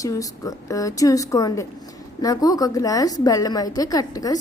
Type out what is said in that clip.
చూసుకోండి. నాకు ఒక గ్లాస్ బెల్లం అయితే కరెక్ట్గా.